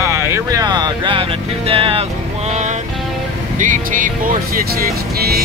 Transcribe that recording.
Here we are driving a 2001 DT466E.